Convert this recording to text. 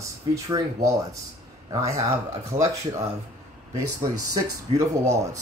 Featuring wallets. And I have a collection of basically 6 beautiful wallets.